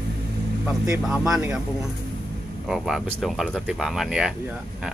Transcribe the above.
Tertib aman di kampung. Oh, bagus dong kalau tertib aman ya. Iya.